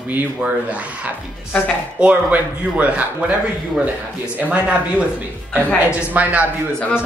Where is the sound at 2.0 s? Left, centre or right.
Centre.